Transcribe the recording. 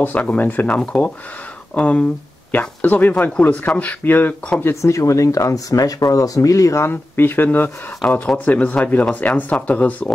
Argument für Namco. Ja, ist auf jeden Fall ein cooles Kampfspiel, kommt jetzt nicht unbedingt an Smash Bros. Melee ran, wie ich finde, aber trotzdem ist es halt wieder was Ernsthafteres.